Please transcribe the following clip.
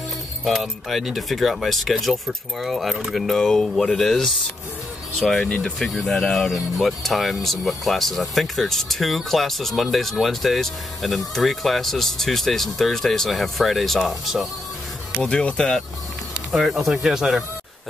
I need to figure out my schedule for tomorrow. I don't even know what it is, so I need to figure that out and what times and what classes. I think there's 2 classes Mondays and Wednesdays, and then 3 classes Tuesdays and Thursdays, and I have Fridays off. So we'll deal with that. All right, I'll talk to you guys later.